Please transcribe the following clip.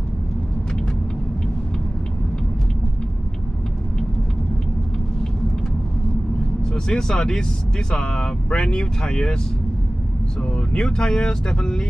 So since these are brand new tires, so new tires definitely.